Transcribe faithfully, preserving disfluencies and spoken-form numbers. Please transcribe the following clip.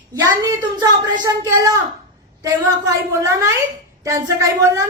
यांनी तुमचं ऑपरेशन केलं तेव्हा काही बोलला नाही, त्यांचं काही बोलला.